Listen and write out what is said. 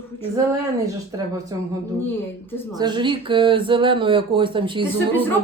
Зелений же ж треба в цьому году. Ні, ти знаєш. Це ж рік зеленого якогось там ще Ти собі ізумрудного.